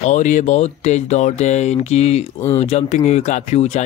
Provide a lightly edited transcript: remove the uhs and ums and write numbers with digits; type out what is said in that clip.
और ये बहुत तेज दौड़ते हैं, इनकी जंपिंग भी काफ़ी ऊंचाई।